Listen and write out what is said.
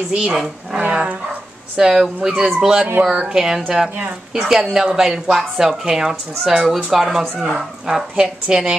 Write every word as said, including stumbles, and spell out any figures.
He's eating. Yeah. Uh, so we did his blood work, and uh, Yeah. he's got an elevated white cell count, and so we've got him on some uh, Pectinex.